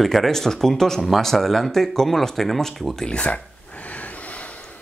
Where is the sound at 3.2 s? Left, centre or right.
Left.